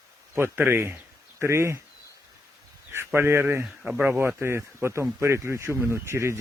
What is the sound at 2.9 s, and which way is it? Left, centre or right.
Speech, right.